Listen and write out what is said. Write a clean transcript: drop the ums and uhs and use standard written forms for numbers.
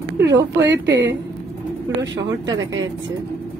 রোপওয়েতে পুরো শহরটা দেখা যাচ্ছে।